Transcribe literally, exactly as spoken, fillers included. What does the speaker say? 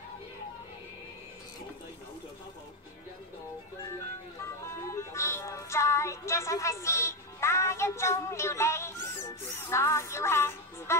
現在最想吃是哪一種料理？我要吃。